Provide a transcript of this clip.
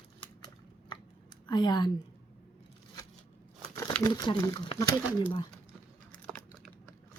Ayan. Baliktarin ko. Nakita niyo ba?